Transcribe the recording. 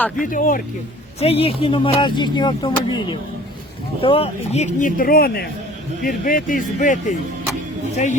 Від орків. Це їхні номера з їхніх автомобілів. То їхні дрони, підбитий, збитий. Це.